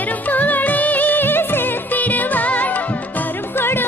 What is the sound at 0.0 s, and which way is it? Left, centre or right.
Music, left.